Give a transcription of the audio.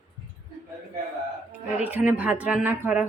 আর এখানে ভাত রান্না করা।